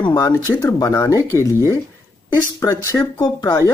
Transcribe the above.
मानचित्र बनाने के लिए इस प्रक्षेप को प्रायः